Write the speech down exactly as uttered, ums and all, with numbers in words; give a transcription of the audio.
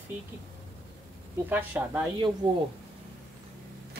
Fique encaixada. Aí eu vou